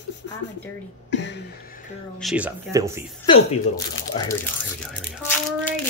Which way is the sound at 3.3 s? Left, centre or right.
Centre.